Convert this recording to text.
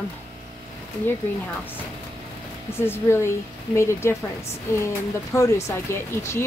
In your greenhouse. This has really made a difference in the produce I get each year.